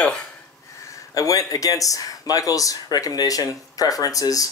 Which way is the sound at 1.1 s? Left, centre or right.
Left.